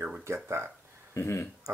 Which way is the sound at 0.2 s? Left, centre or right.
Right.